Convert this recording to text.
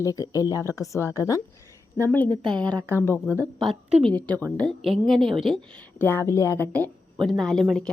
എല്ലാവർക്കും സ്വാഗതം. നമ്മളിന്ന് തയ്യാറാക്കാൻ പോകുന്നത് 10 മിനിറ്റ് കൊണ്ട് എങ്ങനെ ഒരു രാവിലെ ആകട്ടെ ഒരു 4 മണിക്ക്.